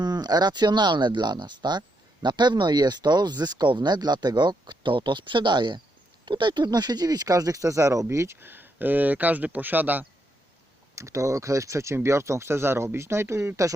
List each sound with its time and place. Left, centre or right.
0.0 s speech: right
10.9 s speech: right